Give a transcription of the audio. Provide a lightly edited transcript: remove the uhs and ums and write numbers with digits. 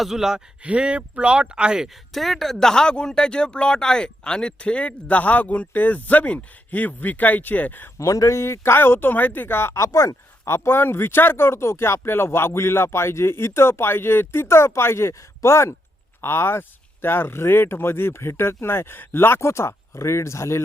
बाजूला हे प्लॉट आहे. थेट 10 गुंठ्याचे प्लॉट आहे आणि थेट 10 गुंठे जमीन ही विकायची आहे. मंडळी, काय होतो माहिती का? आपण आपण विचार करतो की आपल्याला वाघोलीला पाहिजे, इथं पाहिजे, तिथं पाहिजे, पण आज त्या रेटमध्ये भेटत नाही. लाखोचा रेट झालेला.